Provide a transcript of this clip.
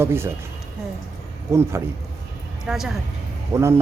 Officer? হ্যাঁ। কোন ফাঁড়ি? রাজারহাট। ওনার।